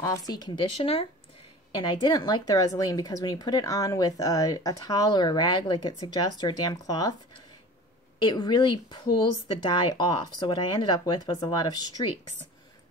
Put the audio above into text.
Aussie conditioner, and I didn't like the Resolene because when you put it on with a towel or a rag like it suggests, or a damp cloth, it really pulls the dye off. So what I ended up with was a lot of streaks.